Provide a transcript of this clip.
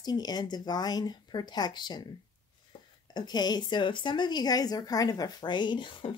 In divine protection. Okay, so if some of you guys are kind of afraid of